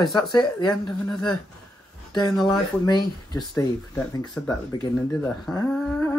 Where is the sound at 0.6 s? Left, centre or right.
Centre.